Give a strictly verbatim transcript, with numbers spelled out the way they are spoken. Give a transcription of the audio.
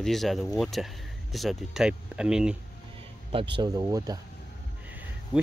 These are the water. These are the type, I mean, pipes of the water. We